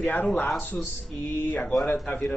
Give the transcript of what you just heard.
Criaram laços e agora tá virando.